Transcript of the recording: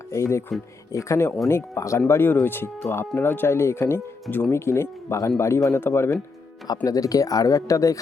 এই দেখুন, এখানে অনেক বাগান বাড়িও রয়েছে। তো আপনারাও চাইলে এখানে জমি কিনে বাগান বাড়ি বানাতে পারবেন। আপনাদেরকে আরও একটা।